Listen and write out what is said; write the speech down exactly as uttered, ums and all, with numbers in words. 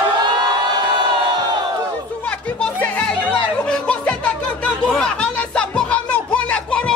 Por isso aqui você é hilário, você tá cantando uma rala, essa porra, meu boné coroa.